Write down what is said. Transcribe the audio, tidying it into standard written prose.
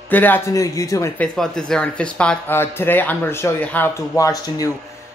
Good afternoon, YouTube and Facebook. This is Aaron Fishbot. Today I'm going to show you how to watch the new